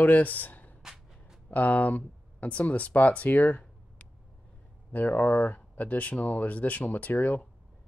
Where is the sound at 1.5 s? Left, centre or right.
Left.